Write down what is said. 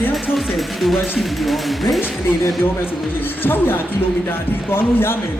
160 kW ရှိပြီးတော့ range အနေနဲ့ပြောမယ်ဆိုလို့ရှိရင်600 km အထိသွားလို့ရမယ်။